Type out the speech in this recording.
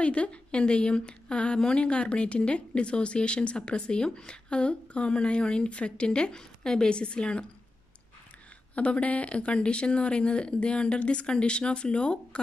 ഇത് എന്ത് ചെയ്യും? അമോണിയം കാർബണേറ്റിന്റെ ഡിസോസിയേഷൻ സപ്രസ് ചെയ്യും. അത് കോമൺ അയോൺ ഇഫക്റ്റിന്റെ ബേസിസിലാണ്. അപ്പോൾ ഇവിടെ കണ്ടീഷൻ എന്ന് പറയുന്നത്, under this condition of low